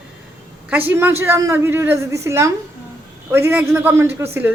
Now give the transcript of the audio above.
খাসির মাংস রান্নার ভিডিওটা যে দিছিলাম, ওই দিন একজনে কমেন্ট করছিল।